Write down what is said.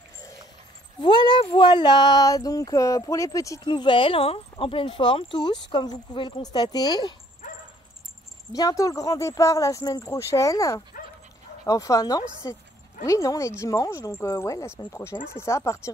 Voilà, voilà. Donc pour les petites nouvelles, hein, en pleine forme tous, comme vous pouvez le constater. Bientôt le grand départ la semaine prochaine. Enfin non, c'est... Oui, non, on est dimanche, donc ouais, la semaine prochaine, c'est ça, à partir